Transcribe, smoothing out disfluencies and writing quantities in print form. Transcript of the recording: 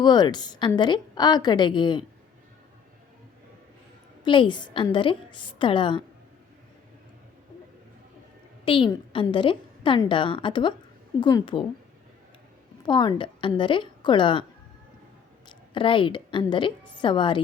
Towards ಅಂದರೆ ಆ ಕಡೆಗೆ. ಪ್ಲೇಸ್ ಅಂದರೆ ಸ್ಥಳ. ಟೀಮ್ ಅಂದರೆ ತಂಡ ಅಥವಾ ಗುಂಪು. ಪಾಂಡ್ ಅಂದರೆ ಕೊಳ. ರೈಡ್ ಅಂದರೆ ಸವಾರಿ.